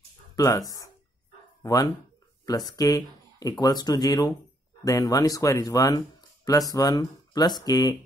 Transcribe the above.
Plus 1 plus k equals to 0. Then 1 square is 1 plus 1 plus k.